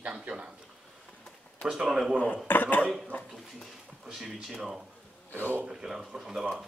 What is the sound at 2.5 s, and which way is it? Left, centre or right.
Speech, left.